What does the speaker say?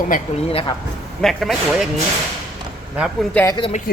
แม็กตัวนี้นะครับ แม็กจะไม่สวยอย่างนี้ นะครับกุญแจก็จะไม่